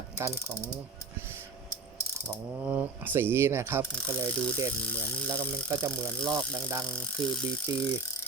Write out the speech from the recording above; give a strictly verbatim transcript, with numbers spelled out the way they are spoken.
กันของ ของสีนะครับ มันก็เลยดูเด่นเหมือนแล้วก็มันก็จะเหมือนลอกดัง ๆ คือ บี จี.